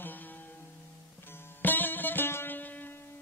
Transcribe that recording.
(no speech)